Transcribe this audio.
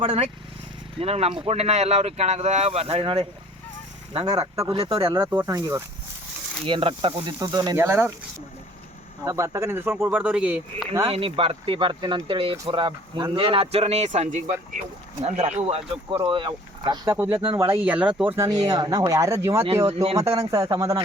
ನೋಡಿ. ನಿನಗೆ ನಂಬ್ಕೊಂಡಿನ ಎಲ್ಲ ಅವ್ರಿಗೆ ಕಾಣಕದ. ನೋಡಿ ನೋಡಿ, ನಂಗೆ ರಕ್ತ ಕುದ್ಲತ್ತವ್ರು ಎಲ್ಲರ ತೋರ್ಸ ನಂಗೆ ಇವತ್ತು. ಏನ್ ರಕ್ತ ಕುದಿತ್ತದ ನಿಂದು? ಎಲ್ಲಾರ ನಾ ಬರ್ತಕ ನಿಂದ್ರಸ್ಕೊಂಡ್ ಕೊಡ್ಬಾರ್ದು ಅವ್ರಿಗೆ. ನೀ ಬರ್ತಿ ಬರ್ತೀನಿ ಅಂತೇಳಿ ಪೂರಾ ಮುಂಜಾನೆ ಹಚ್ಚರ, ನೀ ಸಂಜಿಗ್ ಬರ್ತಿ. ನಂದ್ ಜೊಕ್ಕರು. ರಕ್ತ ಕುದ್ಲತ್ ನನ್ ಒಳಗೆ ಎಲ್ಲರ ತೋರ್ಸ್. ನಾನು ನಾವು ಯಾರ ಜೀವ ತೊಗೊಂಬತ್ತಾಗ ನಂಗೆ ಸಮಾಧಾನ.